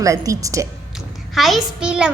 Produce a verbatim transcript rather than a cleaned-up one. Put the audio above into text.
தீச்சிட்டேன். High ஸ்பீடில்.